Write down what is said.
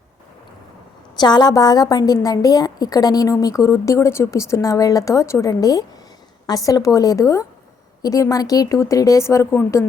చాలా బాగా పండిందండి. ఇక్కడ నేను మీకు రుద్ది కూడా చూపిస్తున్నా వేళ్లతో, చూడండి, అస్సలు పోలేదు. ఇది మనకి 2-3 డేస్ వరకు ఉంటుంది.